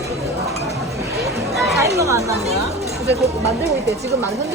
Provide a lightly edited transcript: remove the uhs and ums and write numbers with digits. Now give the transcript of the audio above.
자기가 만난 거야? 이제 곧 만들고 있대. 지금.